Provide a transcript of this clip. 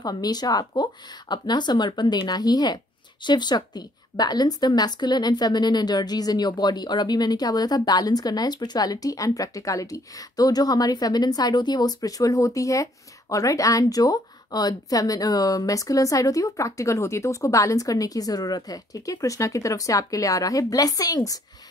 हमेशा आपको अपना समर्पण देना ही है। Shiv Shakti, balance the masculine and feminine energies in your body. और अभी मैंने क्या बोला था, बैलेंस करना है spirituality and practicality. तो जो हमारी फेमिनिन साइड होती है वो स्पिरिचुअल होती है, ऑलराइट, एंड जो मैस्कुलिन साइड होती है वो प्रैक्टिकल होती है, तो उसको बैलेंस करने की जरूरत है, ठीक है। कृष्णा की तरफ से आपके लिए आ रहा है ब्लेसिंग्स।